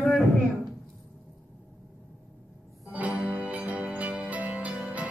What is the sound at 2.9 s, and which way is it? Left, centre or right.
Music, right.